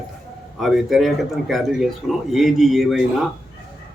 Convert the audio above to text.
ఆ వ్యతిరేకతను క్యాన్సిల్ చేసుకున్నాం. ఏది ఏమైనా.